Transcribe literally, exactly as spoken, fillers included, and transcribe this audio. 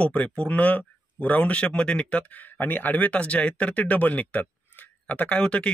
कोपरे पूर्ण राऊंड शेपमध्ये निघतात आणि आडवे तास जे आहेत तर ते डबल निघतात. आता काय होतं की